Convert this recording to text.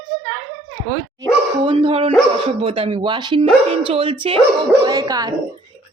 ওই কোন ধরনের অসভ্যতামি, ওয়াশিং মেশিন চলছে, ও ভয়ে কাজ।